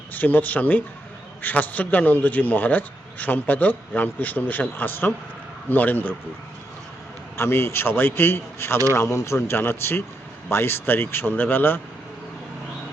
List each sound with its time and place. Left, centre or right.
0.1 s a man's voice: left
7.3 s a man's voice: left